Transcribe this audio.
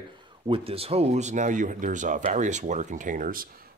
With this hose, now there's various water containers.